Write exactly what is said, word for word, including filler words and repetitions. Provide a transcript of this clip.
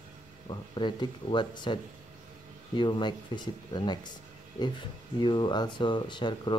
Predict what site you might visit next. If you also share.